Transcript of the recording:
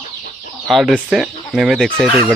Order ఇస్తే మేమైతే eggs అయితే ఇవ్వడం.